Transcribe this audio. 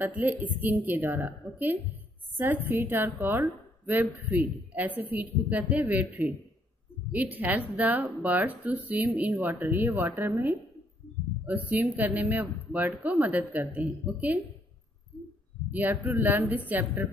पतले स्किन के द्वारा। Okay, such feet are called webbed feet. ऐसे फीट को कहते हैं webbed feet. It helps the birds to swim in water. ये वाटर में स्विम करने में बर्ड को मदद करते हैं। Okay, you have to learn this chapter.